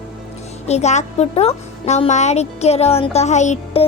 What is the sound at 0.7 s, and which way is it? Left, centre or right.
Speech, left.